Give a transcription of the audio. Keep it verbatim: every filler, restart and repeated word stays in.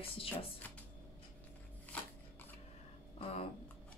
Сейчас.